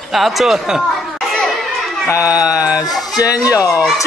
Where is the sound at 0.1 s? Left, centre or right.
Centre.